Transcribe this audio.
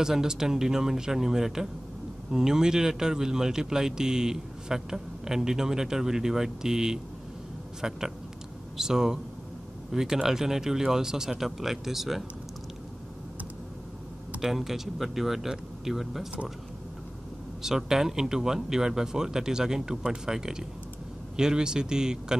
Let's understand denominator numerator. Numerator will multiply the factor and denominator will divide the factor. So we can alternatively also set up like this way, 10 kg but divide by 4. So 10 into 1 divided by 4, that is again 2.5 kg. Here we see the